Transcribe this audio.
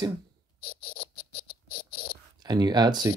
And you add, so you